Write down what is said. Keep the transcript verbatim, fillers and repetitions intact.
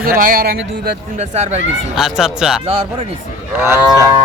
ভাই, আর আমি দুইবার, তিনবার, চারবার গেছি। আচ্ছা আচ্ছা। যাওয়ার পরে গেছি। আচ্ছা।